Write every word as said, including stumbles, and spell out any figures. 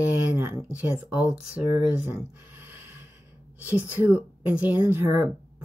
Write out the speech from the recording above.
And she has ulcers, and she's too, and she and her.